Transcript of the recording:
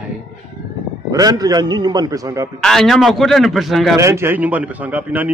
Rent ya hii nyumba ni pesa ngapi? Ah, nyama kuta ni pesa ngapi? Rent ya hii nyumba ni pesa ngapi? Na ni